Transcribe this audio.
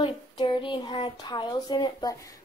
Really dirty and had tiles in it, but